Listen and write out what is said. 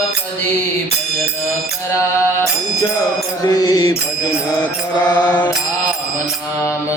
पदी भजन करा. पंचपदी भजन करा. राम नाम.